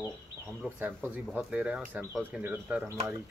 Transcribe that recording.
हम लोग सैंपल्स भी बहुत ले रहे हैं और सैंपल्स के निरंतर हमारी।